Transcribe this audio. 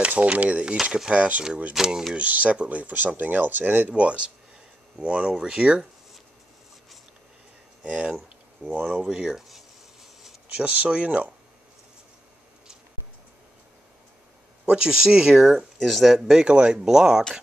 Told me that each capacitor was being used separately for something else, and it was. One over here and one over here. Just so you know. What you see here is that Bakelite block.